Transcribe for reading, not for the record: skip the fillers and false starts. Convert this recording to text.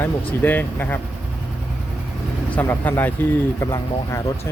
หมวกสีแดงนะครับ สำหรับท่านใดที่กำลังมองหารถใช่